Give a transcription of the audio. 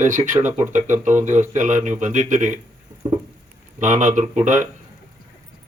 ಶಿಕ್ಷಣ ಕೊಡ್ತಕ್ಕಂಥ ಒಂದು ವ್ಯವಸ್ಥೆ ಎಲ್ಲ ನೀವು ಬಂದಿದ್ದೀರಿ. ನಾನಾದರೂ ಕೂಡ.